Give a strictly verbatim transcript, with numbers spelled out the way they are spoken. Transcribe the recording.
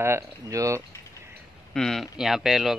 जो यहाँ पे लोग।